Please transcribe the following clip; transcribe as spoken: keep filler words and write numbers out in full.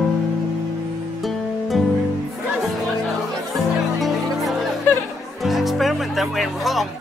It was an experiment that went wrong.